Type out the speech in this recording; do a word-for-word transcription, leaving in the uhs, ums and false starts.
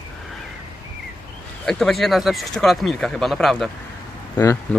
Ej, to będzie jedna z lepszych czekolad Milka chyba, naprawdę. No.